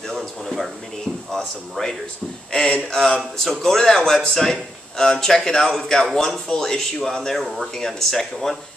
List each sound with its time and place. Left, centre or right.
1.3 s a man's voice: centre
2.5 s a man's voice: left
2.9 s a man's voice: centre